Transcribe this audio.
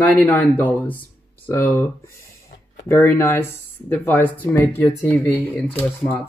$99. So very nice device to make your TV into a smart